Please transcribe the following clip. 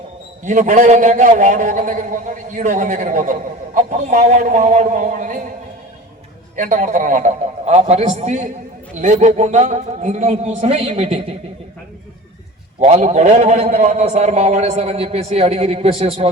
వీళ్ళు గొడవ పడినాక వాడు ఒక దగ్గరికి పోతాడు, ఈడు ఒక దగ్గరికి పోతాడు. అప్పుడు మావాడు మావాడు మావాడు అని ఎంట పడతారు అనమాట. ఆ పరిస్థితి లేకోకుండా ఉండడం కోసమే ఈ మీటింగ్. వాళ్ళు గొడవలు పడిన తర్వాత సార్ మావాడే సార్ అని చెప్పేసి అడిగి రిక్వెస్ట్ చేసుకోవాలి.